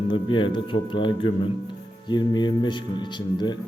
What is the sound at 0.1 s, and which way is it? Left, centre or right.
Speech, centre.